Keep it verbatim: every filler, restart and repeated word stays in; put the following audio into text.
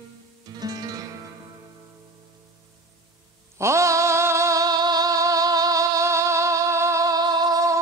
Ah.